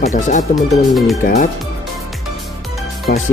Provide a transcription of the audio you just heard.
Pada saat teman-teman mengikat,